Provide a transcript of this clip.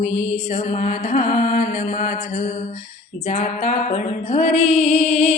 होई समाधान माझ जाता पंढरी.